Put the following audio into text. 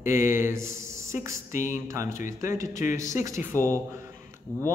Is 16 times 2 is 32, 64,